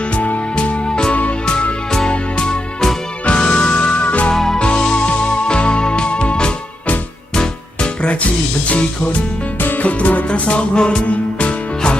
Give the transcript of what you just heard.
รายชื่อบัญชีคน เข้าตรวจตราสองหน หาก